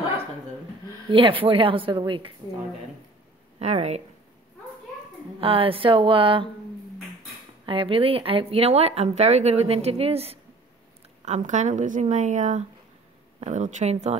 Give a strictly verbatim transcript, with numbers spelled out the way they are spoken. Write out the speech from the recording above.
More expensive. Yeah, forty dollars for the week. It's all good. All right. Uh, so uh, I really, I you know what? I'm very good with interviews. I'm kind of losing my uh, my little train of thought.